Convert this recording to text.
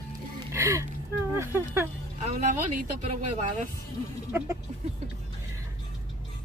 Habla bonito, pero huevadas.